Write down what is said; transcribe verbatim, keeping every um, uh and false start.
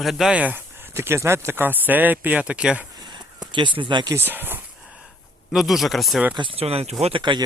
Виглядає таке, знаєте, така сепія, таке, якесь, не знаю, якесь. Ну, дуже красиво, якась в цьому навіть готика є.